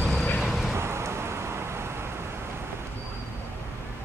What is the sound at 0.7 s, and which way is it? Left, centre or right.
Vehicle, right.